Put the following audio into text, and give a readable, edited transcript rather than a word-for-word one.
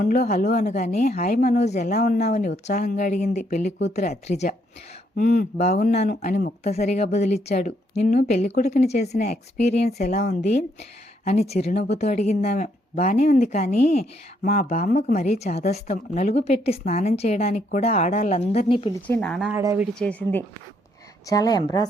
ఫోన్లో హలో అనగానే హాయ్ మనోజ్, ఎలా ఉన్నావని ఉత్సాహంగా అడిగింది పెళ్లి కూతురు అత్రిజ. బాగున్నాను అని ముక్తసరిగా బదులిచ్చాడు. నిన్ను పెళ్లి కొడుకుని చేసిన ఎక్స్పీరియన్స్ ఎలా ఉంది అని చిరునవ్వుతో అడిగిందామె. బానే ఉంది, కానీ మా బామ్మకు మరీ చాదస్తం. నలుగు పెట్టి స్నానం చేయడానికి కూడా ఆడాళ్ళందరినీ పిలిచి నానా హడావిడి చేసింది. చాలా.